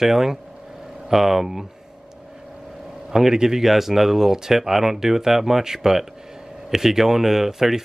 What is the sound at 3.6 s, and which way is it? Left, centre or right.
Speech, centre.